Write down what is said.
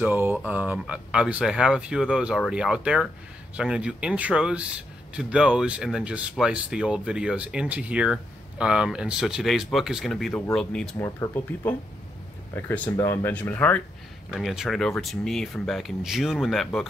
So obviously I have a few of those already out there. So I'm going to do intros to those and then just splice the old videos into here. And so today's book is going to be The World Needs More Purple People by Kristen Bell and Benjamin Hart. And I'm going to turn it over to me from back in June when that book